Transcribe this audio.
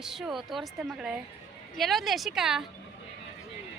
ಯಶು ತೋರಿಸ್ತೆ ಮಗಳೇ. ಎಲ್ಲೋದ್ಲಿ ಯಶಿಕಾ?